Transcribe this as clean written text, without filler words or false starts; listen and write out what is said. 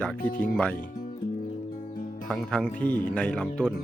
จากที่ทิ้งใบ ทั้งที่ในลำต้น